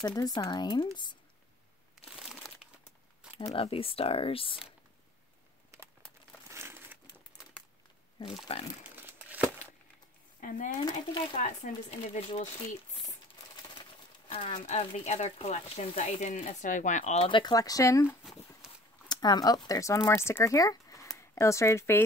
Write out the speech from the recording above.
The designs. I love these stars. Very fun. And then I think I got some just individual sheets of the other collections that I didn't necessarily want all of the collection. Oh, there's one more sticker here. Illustrated